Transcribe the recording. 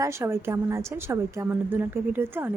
সবাই কেমন আছেন? সবাইকে আমার নতুন একটা ভিডিওতে অনেক।